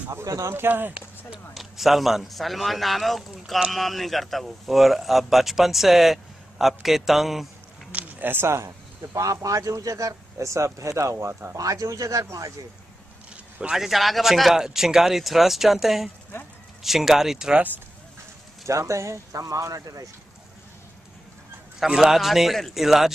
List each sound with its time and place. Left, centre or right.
0.1 s speech: right
0.6 s speech: right
1.5 s speech: centre
7.9 s a sound: right
8.5 s speech: right
11.7 s speech: right
13.7 s speech: centre
18.7 s speech: right
21.7 s speech: centre